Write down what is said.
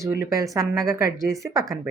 ఉల్లిపాయలు సన్నగా కట్ చేసి పక్కన.